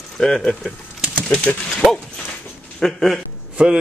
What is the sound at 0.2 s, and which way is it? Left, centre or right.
Speech, centre.